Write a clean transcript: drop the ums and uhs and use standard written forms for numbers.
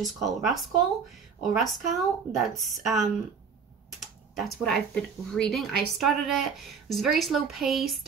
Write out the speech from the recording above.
Is called Raskol or Raskol. That's what I've been reading. I started it. It was very slow paced.